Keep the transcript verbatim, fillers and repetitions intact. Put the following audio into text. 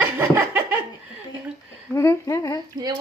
ยัง